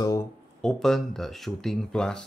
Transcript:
So open the Shooting Plus.